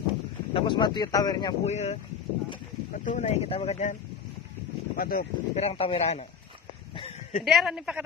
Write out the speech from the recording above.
Tapos mato yung tower niya, buhay eh. Mato, nakikita ba ka dyan? Mato, pirang tower ano. Di aran ni.